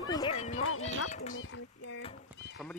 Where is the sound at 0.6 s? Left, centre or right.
Left.